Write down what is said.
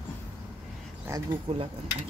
Tago ko lang ang